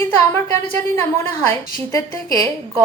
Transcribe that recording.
কিন্তু আমার কেন জানি না মনে হয় শীতের থেকে।